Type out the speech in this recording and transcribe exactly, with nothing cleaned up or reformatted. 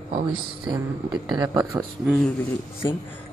Always same. The teleports was really really same.